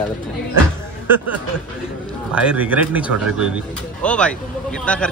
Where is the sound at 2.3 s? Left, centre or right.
Centre.